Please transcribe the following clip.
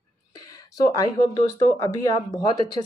So I hope दोस्तों अभी आप बहुत अच्छे।